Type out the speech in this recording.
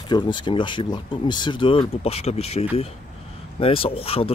Gördüyünüz kimi yaşayıblar. Bu misir deyil, bu başqa bir şeydir. Nəyisə oxşadır.